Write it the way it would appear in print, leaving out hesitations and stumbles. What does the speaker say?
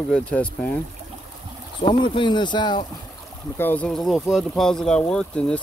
Good test pan. So I'm going to clean this out because there was a little flood deposit I worked and it's